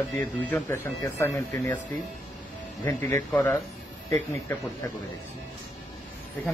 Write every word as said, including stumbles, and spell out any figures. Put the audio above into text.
দিয়ে দুইজন পেশেন্টকে সাইমালটেনিয়াসলি ভেন্টিলেট করার টেকনিকটা পরীক্ষা করে দেখছি। এখানে।